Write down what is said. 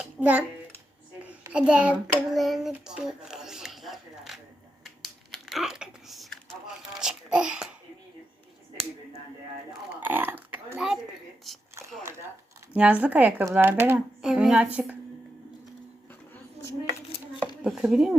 Da. Hadi ayakkabılarını giy. Arkadaş. Çıktı. Ayakkabılar çıktı. Yazlık ayakkabılar Beren. Önü açık. Bakabilir miyim?